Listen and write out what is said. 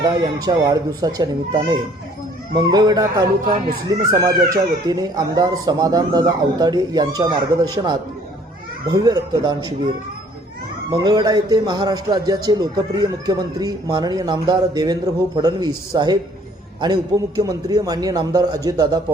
यांच्या वाढदिवसाच्या निमित्ताने मंगळवेढा तालुका मुस्लिम समाजाच्या वतीने आमदार समाधानदादा आवताडे यांच्या मार्गदर्शनात भव्य रक्तदान शिबिर. मंगळवेढा येथे महाराष्ट्र राज्याचे लोकप्रिय मुख्यमंत्री माननीय नामदार देवेंद्रभाऊ फडणवीस साहेब आणि उपमुख्यमंत्री माननीय नामदार अजितदादा.